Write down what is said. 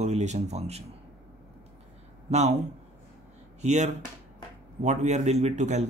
Correlation function. Now here what we are dealing with to calculate.